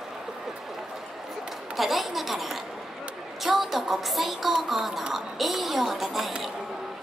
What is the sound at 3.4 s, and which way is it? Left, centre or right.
Music, centre.